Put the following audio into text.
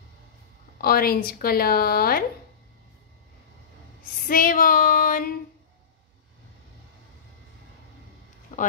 Orange color 7.